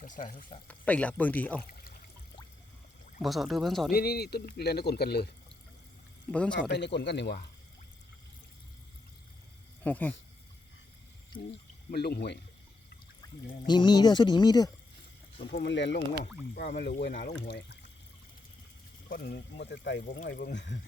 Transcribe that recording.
ซ่าๆ ไปละเบิ่งดี เอา บ่สอดเด้อ บ่สอดเด้อ นี่ นี่ ต้นแล่นในก้นกันเลย บ่ต้องสอด ไปในก้นกันนี่หว่า หกแฮง มันลงห้วย มีเด้อ สวัสดี มีเด้อ สมพอมันแล่นลงเนาะ ว่ามันเลยอวยหน้าลงห้วย คนมันจะไต่บ่ง่อยเบิ่ง